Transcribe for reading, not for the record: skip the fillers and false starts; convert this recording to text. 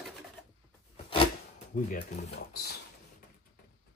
we get in the box.